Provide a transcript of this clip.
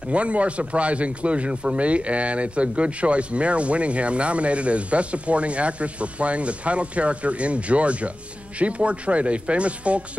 One more surprise inclusion for me, and it's a good choice. Mare Winningham, nominated as Best Supporting Actress for playing the title character in Georgia. She portrayed a famous folk